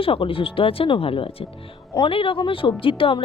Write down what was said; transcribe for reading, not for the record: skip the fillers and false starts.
সকলে সুস্থ আছেন ও ভালো আছেন। অনেক রকমের সবজি তো আমরা